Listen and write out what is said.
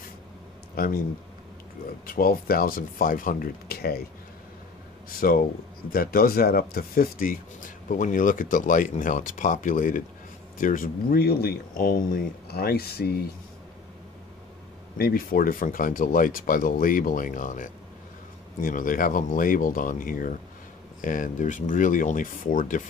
I mean, 12,500K. So that does add up to 50, but when you look at the light and how it's populated, there's really only, I see maybe 4 different kinds of lights by the labeling on it. You know, they have them labeled on here, and there's really only 4 different